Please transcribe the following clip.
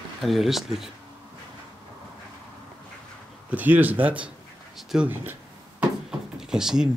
And here is like. But here is the bed, still here. You can see.